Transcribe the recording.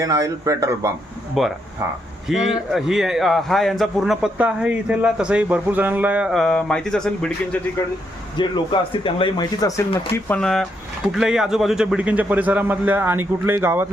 Oil petrol pump. बरं. हां. हा यांचा पूर्ण पत्ता आहे इथेला. तसंही भरपूर जणांना माहितीच असेल, बिडकीनच्या तिकडे जे लोक असतील त्यांनाही माहितीच असेल नक्की. पण कुठल्याही आजूबाजूच्या बिडकीनच्या परिसरामधल्या आणि कुठल्याही गावातल्या.